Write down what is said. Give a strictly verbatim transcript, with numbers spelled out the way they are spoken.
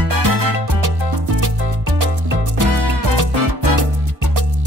(no speech)